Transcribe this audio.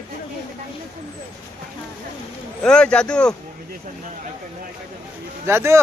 ए जादू, जादू.